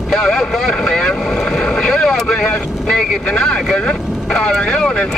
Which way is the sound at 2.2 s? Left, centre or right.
Centre.